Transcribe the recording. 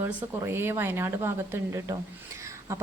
കുറേ വയനാട് ഭാഗത്തുണ്ട് കേട്ടോ. അപ്പോൾ.